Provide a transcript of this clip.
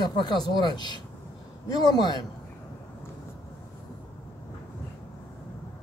Я показывал раньше. И ломаем.